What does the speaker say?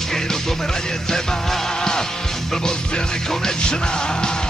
Rozum hranice má, blbost je nekonečná.